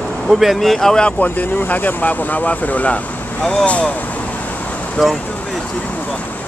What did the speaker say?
Ou bien ni aw y'a compter ni hakɛ min b'a kɔnɔ, aw b'a feere o la? Awɔ. Donc seri dɔw bɛ yen, seri 20.